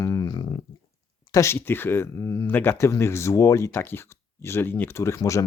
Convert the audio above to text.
Też i tych negatywnych złoli, takich, jeżeli niektórych możemy.